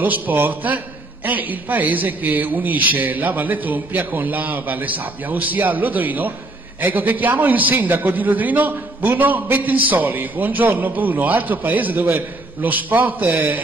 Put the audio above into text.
Lo sport è il paese che unisce la Valle Trompia con la Valle Sabbia, ossia Lodrino. Ecco che chiamo il sindaco di Lodrino, Bruno Bettinsoli. Buongiorno Bruno, altro paese dove lo sport è